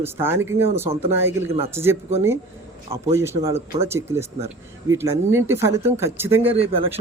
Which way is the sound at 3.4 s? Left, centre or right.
Centre.